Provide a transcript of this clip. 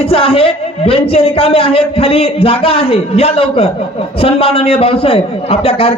आहे, बेंच रिकामे आहेत, खाली जागा आहे, या लवकर. सन्माननीय भाऊसाहेब आपल्या.